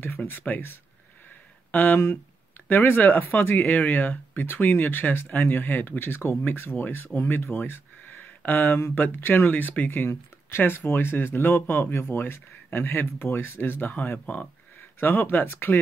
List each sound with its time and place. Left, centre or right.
0.0 s speech: left
14.2 s speech: left
14.8 s speech: left